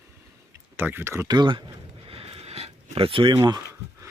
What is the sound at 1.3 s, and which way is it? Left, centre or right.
Speech, right.